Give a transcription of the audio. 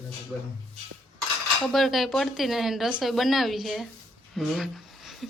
ખબર કઈ પડતી નહીં, રસોઈ બનાવી છે.